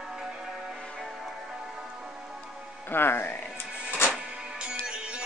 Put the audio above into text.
Alright.